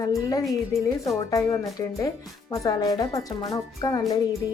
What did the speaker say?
നല്ല രീതിയിൽ സോട്ടായി വന്നിട്ടുണ്ട്. മസാലയുടെ പച്ചമണമൊക്കെ നല്ല രീതിയിൽ.